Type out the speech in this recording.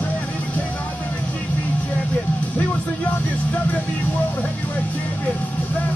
He became the IWGP champion. He was the youngest WWE World Heavyweight Champion. That